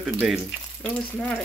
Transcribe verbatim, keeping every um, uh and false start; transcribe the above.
Baby. No, it's not.